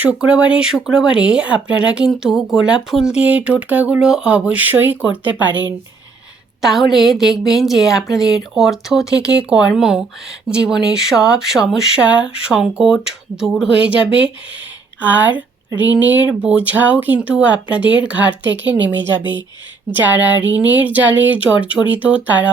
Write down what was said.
শুক্রবারে শুক্রবারে আপনারা কিন্তু গোলাপ ফুল দিয়ে এই টোটকাগুলো অবশ্যই করতে পারেন। তাহলে দেখবেন যে আপনাদের অর্থ থেকে কর্ম, জীবনের সব সমস্যা সংকট দূর হয়ে যাবে, আর ঋণের বোঝাও কিন্তু আপনাদের ঘাড় থেকে নেমে যাবে। যারা ঋণের জালে জর্জরিত তারা।